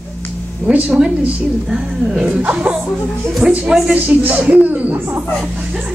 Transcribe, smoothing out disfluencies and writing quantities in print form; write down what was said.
Which one does she love? Which one does she choose?